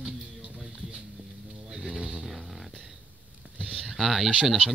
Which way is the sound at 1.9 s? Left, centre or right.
Right.